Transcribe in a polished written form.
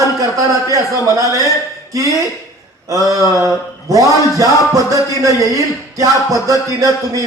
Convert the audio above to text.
करताना ते असं म्हणाले की बॉल ज्या पद्धतीनं येईल त्या पद्धतीनं तुम्ही.